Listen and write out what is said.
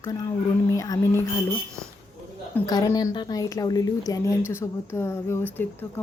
आवरून आम्ही निघालो, कारण यांना नाईट लावलेली होती आणि यांच्यासोबत व्यवस्थित.